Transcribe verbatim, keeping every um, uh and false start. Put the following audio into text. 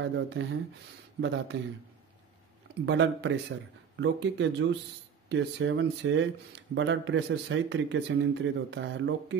फायदे होते हैं बताते हैं। ब्लड प्रेशर, लौकी के जूस के सेवन से ब्लड प्रेशर सही तरीके से नियंत्रित होता है। लौकी।